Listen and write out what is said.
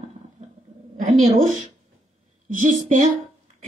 Ɛmiruc. J'espère.